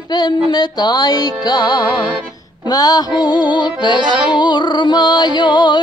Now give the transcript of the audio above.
Pemme taikaa, mä huultes hurmajoin.